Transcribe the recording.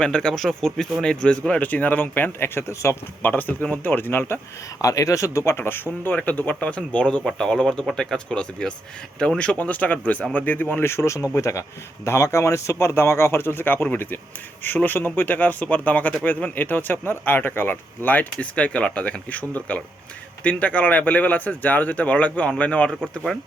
প্যান্টের কাপড় সহ 4 পিস পাবেন এই ড্রেসগুলো। এটা হচ্ছে ইনার এবং প্যান্ট একসাথে, সফট বাটার সিল্কের মধ্যে অরিজিনালটা। আর এটা হচ্ছে দোপাট্টাটা, সুন্দর একটা দোপাট্টা পাচ্ছেন, বড় দোপাট্টা, অল ওভার দোপাট্টায় কাজ করা আছে বিয়াস। এটা 1950 টাকার ড্রেস, আমরা দিয়ে দিব অনলি 1690 টাকা। ধামাকা মানে সুপার ধামাকা অফার চলছে কাপড় বিডিতে। 1690 টাকার সুপার ধামাকাতে পেয়ে যাবেন। এটা হচ্ছে আপনার আর একটা colour, light sky কালারটা, দেখেন কি সুন্দর কালার। তিনটা কালার অ্যাভেলেবেল আছে, যার যেটা ভালো লাগবে অনলাইনে অর্ডার করতে পারেন।